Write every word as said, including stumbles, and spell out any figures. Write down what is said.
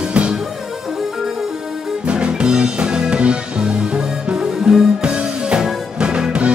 (no speech)